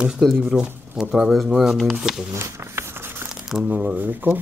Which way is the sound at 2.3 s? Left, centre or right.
Right.